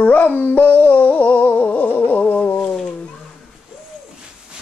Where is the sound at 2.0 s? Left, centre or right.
Left.